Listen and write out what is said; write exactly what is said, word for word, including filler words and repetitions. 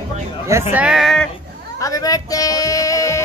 Yes, sir! Happy birthday!